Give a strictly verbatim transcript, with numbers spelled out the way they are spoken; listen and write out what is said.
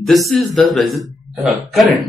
This is the uh, current.